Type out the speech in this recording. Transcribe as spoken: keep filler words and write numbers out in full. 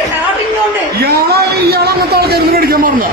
ഇയാളെ ഇയാളങ്ങനത്തെ ആൾക്കാരൊന്നും മേടിക്കാൻ പാടില്ല.